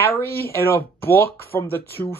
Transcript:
Harry and a book from the two